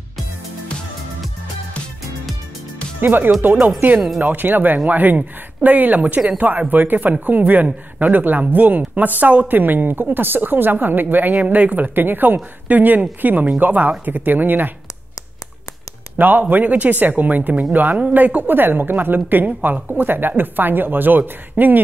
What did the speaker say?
Đi vào yếu tố đầu tiên đó chính là về ngoại hình. Đây là một chiếc điện thoại với cái phần khung viền nó được làm vuông. Mặt sau thì mình cũng thật sự không dám khẳng định với anh em đây có phải là kính hay không. Tuy nhiên khi mà mình gõ vào thì cái tiếng nó như này. Đó, với những cái chia sẻ của mình thì mình đoán đây cũng có thể là một cái mặt lưng kính hoặc là cũng có thể đã được pha nhựa vào rồi. Nhưng nhìn